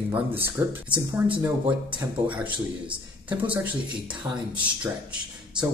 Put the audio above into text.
Run the script. It's important to know what tempo actually is. Tempo is actually a time stretch. So